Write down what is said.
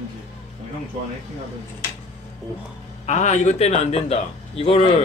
아니면 형 좋아하는 해킹하든지. 아, 이것 때문에 안 된다. 이거를.